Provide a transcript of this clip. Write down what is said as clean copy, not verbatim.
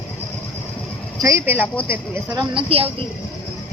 જઈ પેલા પોતે પીએ, શરમ નથી આવતી?